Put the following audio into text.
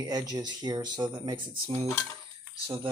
Edges here so that makes it smooth so that